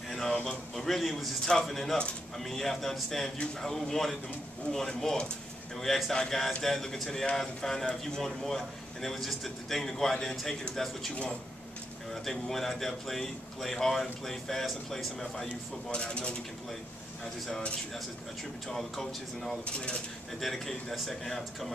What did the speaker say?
And but really it was just toughening up. I mean, you have to understand who wanted more. And we asked our guys that, look into their eyes and find out if you wanted more. And it was just the thing to go out there and take it if that's what you want. And I think we went out there, played hard and played fast and played some FIU football that I know we can play. That's a tribute to all the coaches and all the players that dedicated that second half to come